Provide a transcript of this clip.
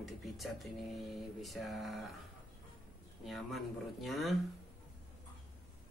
Dipijat ini bisa nyaman perutnya.